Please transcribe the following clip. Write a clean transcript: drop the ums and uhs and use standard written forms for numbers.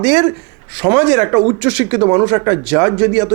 সমাজের একটা উচ্চশিক্ষিত মানুষ, একটা জাজ যদি এত